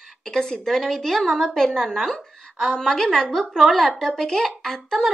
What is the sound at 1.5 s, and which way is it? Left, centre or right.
Speech, centre.